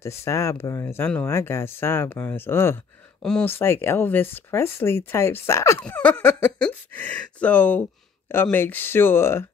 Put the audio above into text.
The sideburns. I know I got sideburns. Ugh, almost like Elvis Presley type sideburns. So I make sure.